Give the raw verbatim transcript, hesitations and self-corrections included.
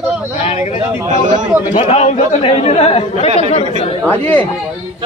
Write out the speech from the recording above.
बताओ उसे तो नहीं लेना। हाँ जी।